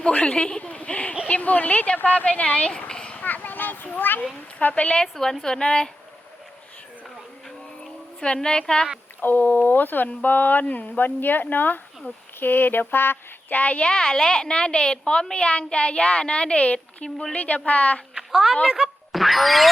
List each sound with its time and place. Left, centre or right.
0.0 s speech: centre
3.2 s children playing: left
4.6 s speech: left
5.0 s a woman's voice: centre
8.2 s a woman's voice: centre
9.2 s speech: left
18.1 s a sound: centre
18.6 s speech: centre
19.1 s speech: centre